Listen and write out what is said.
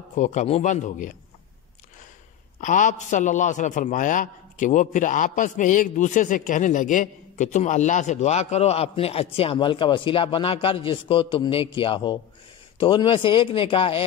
खोह का मुंह बंद हो गया। आप सल्लल्लाहु अलैहि वसल्लम फरमाया कि वो फिर आपस में एक दूसरे से कहने लगे कि तुम अल्लाह से दुआ करो अपने अच्छे अमल का वसीला बनाकर जिसको तुमने किया हो। तो उनमें से एक ने कहा, ए